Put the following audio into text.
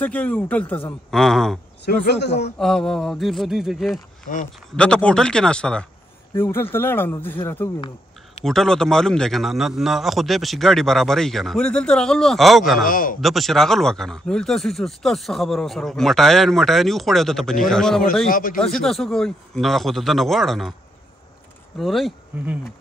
څه کوي؟ هوټل ته ځم. ها. څه هوټل ته ځم؟ ها، دې ته کې. د ته په هوټل کې ناسته ده. دې هوټل ته لاړه نو داسې راته ووینو. هوټل ورته معلوم دی که نه؟ نه، اخو دی پسې ګاډي برابروي که نه؟ ولې دلته راغل وه؟ او که نه، د پسې راغل وه که نه؟ نو ولې تاسو څه خبره ورسره وکړه؟ مټایان یې وخوړې او ده ته په نکاح شو. مټای تاسو کوئ؟ نه، خو د ده نه غواړه نه. رورۍ.